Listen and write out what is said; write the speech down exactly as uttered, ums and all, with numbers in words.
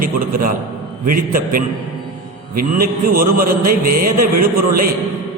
கொடுக்கிறாள் விழித்த பெண். விண்ணுக்கு ஒரு மருந்தை வேத விழுபொருளை.